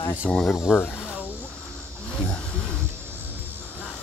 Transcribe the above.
Get some of that work. No. Yeah.